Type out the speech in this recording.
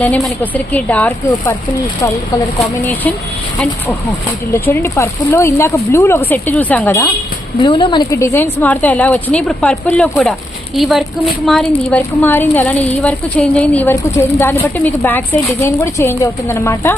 అలానే మనకి వచ్చరికి dark purple colour combination. And వీటిల్లో చూడండి, పర్పుల్లో ఇందాక బ్లూలో ఒక సెట్ చూసాం కదా, బ్లూలో మనకి డిజైన్స్ మారుతా ఎలా వచ్చినాయి. ఇప్పుడు పర్పుల్లో కూడా ఈ వర్క్ మీకు మారింది, ఈ వర్క్ మారింది, అలానే ఈ వర్క్ చేంజ్ అయింది, ఈ వర్క్ చేంజ్. దాన్ని బట్టి మీకు back side design కూడా చేంజ్ అవుతుంది అనమాట.